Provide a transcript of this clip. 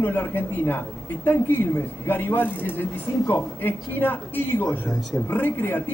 En la Argentina. Está en Quilmes, Garibaldi 65, esquina Irigoyen. Recreativo.